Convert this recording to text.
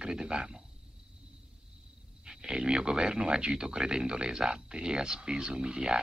Credevamo. E il mio governo ha agito credendole esatte e ha speso miliardi.